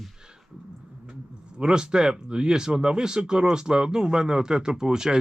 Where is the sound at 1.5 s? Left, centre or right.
Right.